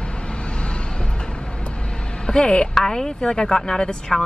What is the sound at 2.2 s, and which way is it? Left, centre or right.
A woman's voice, left.